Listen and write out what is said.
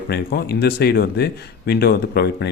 பண்ணியிருக்கோம். இந்த சைடு வந்து விண்டோ வந்து ப்ரொவைட்.